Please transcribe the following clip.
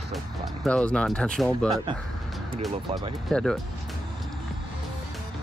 So funny. That was not intentional, but... Can do a little flyby here? Yeah, do it.